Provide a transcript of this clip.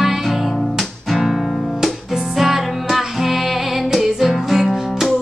The side of my hand is a quick pull.